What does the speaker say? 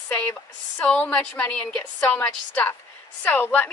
Save so much money and get so much stuff. So let me